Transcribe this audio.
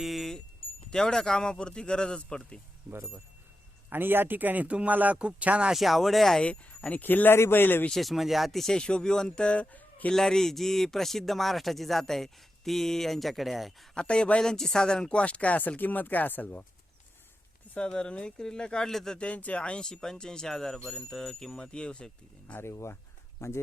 तेवढ्या कामापुरती गरजच पडते. बरोबर. आणि या ठिकाणी तुम्हाला खूप छान अशी आवड आहे आणि खिल्लारी बैल विशेष म्हणजे अतिशय शोभिवंत खिल्लारी जी प्रसिद्ध महाराष्ट्राची जात आहे ती यांच्याकडे आहे. आता या बैलांची साधारण कॉस्ट काय असेल, किंमत काय असेल भाऊ? साधारण विक्रीला काढले तर त्यांचे 80-85 हजारापर्यंत किंमत येऊ शकते त्यांची. अरे वा, म्हणजे.